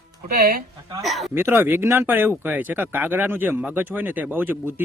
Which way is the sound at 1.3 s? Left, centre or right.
Right.